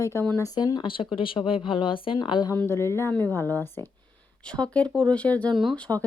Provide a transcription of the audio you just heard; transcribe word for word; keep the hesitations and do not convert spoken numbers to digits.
কেমন আছেন? আশা করি সবাই ভালো আছেন। আলহামদুলিল্লাহ, আমি ভালো আছি। শখের পুরুষের জন্য শখের।